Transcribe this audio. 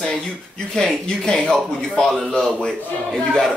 Saying? You can't help who you fall in love with, and you gotta.